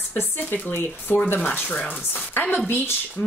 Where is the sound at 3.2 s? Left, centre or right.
Left.